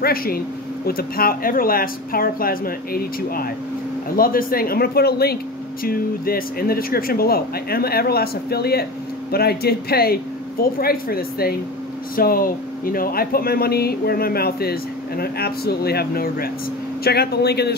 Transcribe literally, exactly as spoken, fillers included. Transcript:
Refreshing with the Pow- Everlast PowerPlasma eighty-two i. I love this thing. I'm gonna put a link to this in the description below. I am an Everlast affiliate, but I did pay full price for this thing. So, you know, I put my money where my mouth is, and I absolutely have no regrets. Check out the link in the